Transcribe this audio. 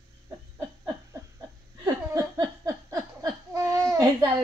Is that